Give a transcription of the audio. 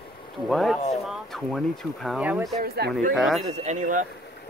What? Lost them all. 22 pounds? Yeah, there was that when he passed? There's any left?